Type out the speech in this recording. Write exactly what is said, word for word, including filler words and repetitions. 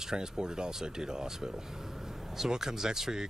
Transported also to the hospital. So what comes next for you?